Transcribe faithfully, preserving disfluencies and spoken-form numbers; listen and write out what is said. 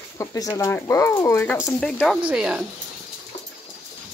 Puppies are like, whoa, we got some big dogs here.